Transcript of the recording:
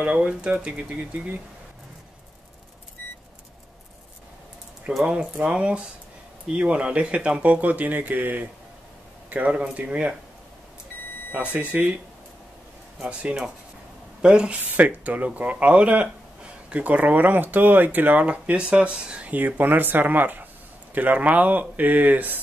La vuelta, tiqui tiqui tiqui. Probamos, probamos. Y bueno, al eje tampoco tiene que haber continuidad. Así sí, así no. Perfecto, loco. Ahora que corroboramos todo, hay que lavar las piezas y ponerse a armar. Que el armado es